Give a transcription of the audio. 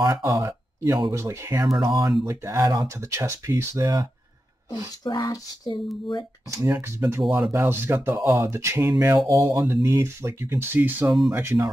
You know, it was like hammered on, like to add on to the chest piece there. And scratched and ripped. Yeah, because he's been through a lot of battles. He's got the chainmail all underneath. Like you can see some, actually not.